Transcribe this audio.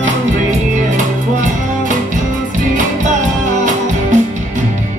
Memory and while it passed me by.